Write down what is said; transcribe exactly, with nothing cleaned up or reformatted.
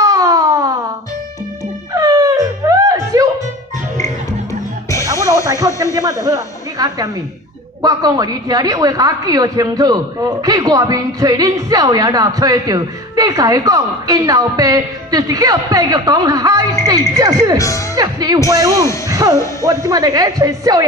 收。啊，我老大口点点仔就好啊。你共我点伊，我讲予你听，你话共我记予清楚。去外面揣恁少爷若揣著，你共伊讲，𪜶老爸就是叫白玉堂害死，这是，这是回复。好，我这摆来共伊揣少爷。